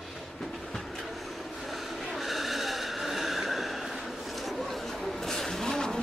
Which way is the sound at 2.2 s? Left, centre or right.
Centre.